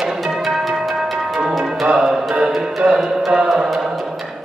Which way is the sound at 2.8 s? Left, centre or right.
Right.